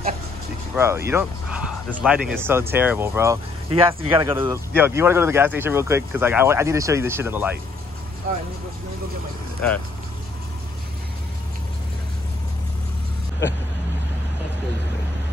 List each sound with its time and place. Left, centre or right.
0.7 s speech: centre
3.7 s speech: centre